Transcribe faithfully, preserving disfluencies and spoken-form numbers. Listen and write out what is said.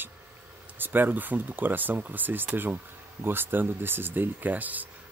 Espero do fundo do coração que vocês estejam gostando desses Daily Casts.